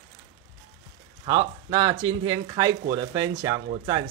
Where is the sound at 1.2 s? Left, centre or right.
Centre.